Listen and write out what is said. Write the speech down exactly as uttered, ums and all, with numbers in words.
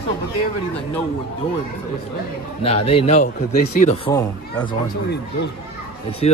So, but they already like know what we're doing, so it's fine. Nah, they know because they see the phone. That's one thing. They see.